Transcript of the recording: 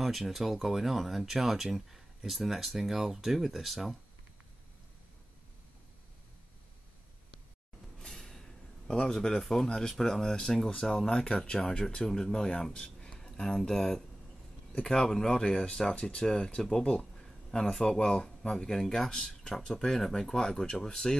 Charging at all going on, and charging is the next thing I'll do with this cell. Well, that was a bit of fun. I just put it on a single cell NiCad charger at 200 milliamps, and the carbon rod here started to bubble, and I thought, well, might be getting gas trapped up here, and I've made quite a good job of sealing.